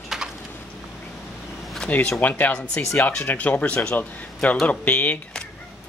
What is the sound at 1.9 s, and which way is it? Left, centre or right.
A man's voice, left.